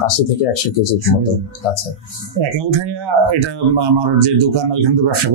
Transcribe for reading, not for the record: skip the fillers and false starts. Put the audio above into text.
80 থেকে 100 কেজির মতো আছে। একা উঠাইয়া এটা আমার যে দোকান ওইখান থেকে ব্যবসা।